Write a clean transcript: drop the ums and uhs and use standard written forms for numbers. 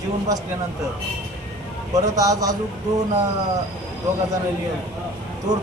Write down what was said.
येऊन बसल्यानंतर परत आज अजून दोघा जणांनी येऊन तोड.